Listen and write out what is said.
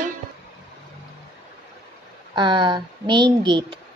Main gate.